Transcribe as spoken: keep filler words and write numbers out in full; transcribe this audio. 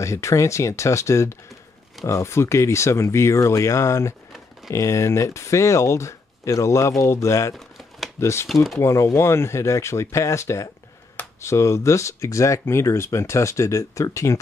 I had transient tested uh, Fluke eighty-seven V early on, and it failed at a level that this Fluke one oh one had actually passed at. So this exact meter has been tested at thirteen.